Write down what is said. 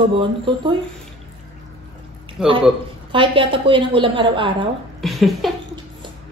Adobo, ano tutoy? Opo. Kahit yata po yan ang ulam araw-araw.